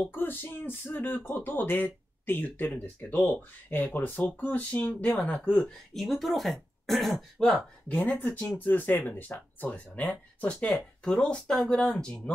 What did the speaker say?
促進することでって言ってるんですけど、これ促進ではなく、イブプロフェンは解熱鎮痛成分でした。そうですよね。そして、プロスタグランジンの